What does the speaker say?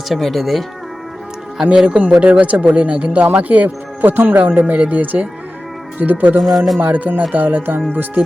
মেরে দেয়। আমি এরকম বটের বাচ্চা বলি না, কিন্তু আমাকে প্রথম রাউন্ডে মেরে দিয়েছে। যদি প্রথম রাউন্ডে মারতো না তাহলে তো আমি বুঝতেই।